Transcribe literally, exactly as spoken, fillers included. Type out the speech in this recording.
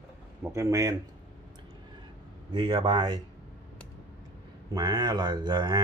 Một cái main Gigabyte mã là giê a.